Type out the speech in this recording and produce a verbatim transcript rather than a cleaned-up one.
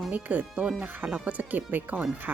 ไม่เกิดต้นนะคะ เราก็จะเก็บไว้ก่อนค่ะ